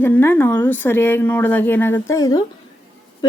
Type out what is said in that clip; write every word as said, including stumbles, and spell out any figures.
ಇದನ್ನು ನಾವು ಸರಿಯಾಗಿ ನೋಡಿದಾಗ ಏನಾಗುತ್ತೆ ಇದು?